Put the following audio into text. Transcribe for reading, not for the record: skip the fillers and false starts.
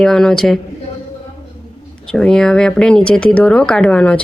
દેવાનો છે. જો અહીંયા હવે આપણે નીચેથી દોરો કાઢવાનો છે.